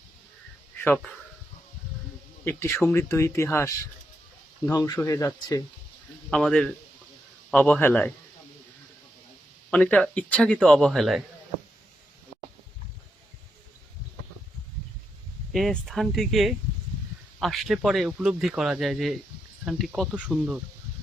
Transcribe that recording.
সব একটি সমৃদ্ধ ইতিহাস ধ্বংস হয়ে যাচ্ছে আমাদের অবহেলায়, অনেকটা ইচ্ছাকৃত অবহেলায়। এই স্থানটিকে আসলে পরে উপলব্ধি করা যায় যে স্থানটি কত সুন্দর।